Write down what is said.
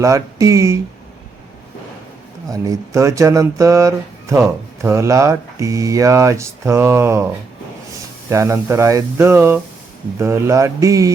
ला टी आणि तच्या नंतर थ, थला TH थ. त्यानंतर आहे द, दला डी.